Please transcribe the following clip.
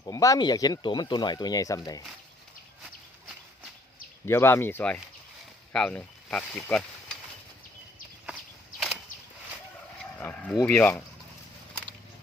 ผมบ้ามีอยากเห็นตัวมันตัวหน่อยตัวใหญ่ซ้ำใด เดี๋ยวบ้ามีซอย ข้าวหนึ่งพักคลิปก่อน เอาบูพี่น้อง